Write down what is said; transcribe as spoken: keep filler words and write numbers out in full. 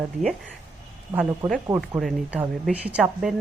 দিয়ে ভালো করে কোট করে নিতে হবে। বেশি চাপবেন।